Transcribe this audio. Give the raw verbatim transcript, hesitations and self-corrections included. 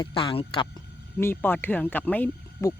ต่างกับมีปอเทืองกับไม่บุก